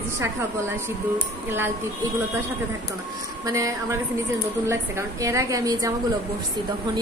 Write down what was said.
শাখা পলা, সিঁদুর, লাল টিপ এগুলো তার সাথে থাকতো না। মানে আমার কাছে নিজের নতুন লাগছে, কারণ এর আগে আমি এই জামাগুলো পরছি তখন।